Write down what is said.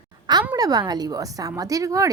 আমরা বাঙালি বস, আমাদের ঘরে।